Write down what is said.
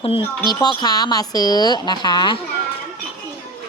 คุณมีพ่อค้ามาซื้อนะคะ